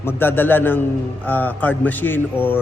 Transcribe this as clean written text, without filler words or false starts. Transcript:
Magdadala ng card machine or